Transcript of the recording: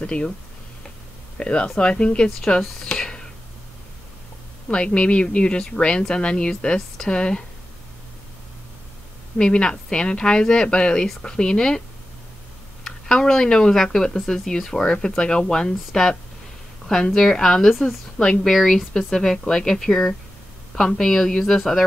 Do really well. So I think it's just like maybe you just rinse and then use this to maybe not sanitize it, but at least clean it. I don't really know exactly what this is used for, if it's like a one-step cleanser. This is like very specific, like if you're pumping, you'll use this.